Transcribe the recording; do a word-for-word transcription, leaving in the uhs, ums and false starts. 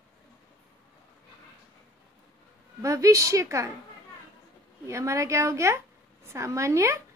भविष्य काल। ये हमारा क्या हो गया? सामान्य।